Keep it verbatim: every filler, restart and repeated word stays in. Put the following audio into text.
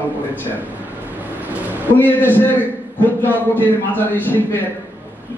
করেছেন। উনি এদেশের ক্ষুদ্র কুটির মাঝারি শিল্পের।